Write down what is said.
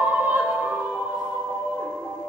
(no speech)